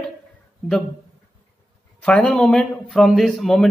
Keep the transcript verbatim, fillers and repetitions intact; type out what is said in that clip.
The final moment from this moment.